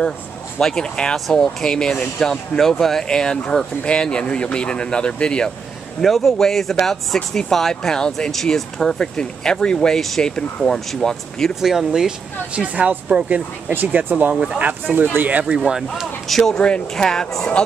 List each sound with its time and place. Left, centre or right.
0.6 s speech: centre
1.1 s speech: centre
5.9 s speech: centre
10.3 s speech: centre
11.6 s speech: centre
12.5 s speech: right
14.3 s speech: centre
15.2 s speech: right
15.5 s speech: centre
16.3 s speech: centre
16.5 s speech: centre